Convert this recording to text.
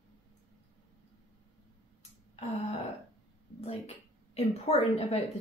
like important about the